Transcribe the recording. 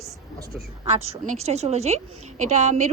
800। 800। নেক্সটে চলে যাই, এটা মেরুন।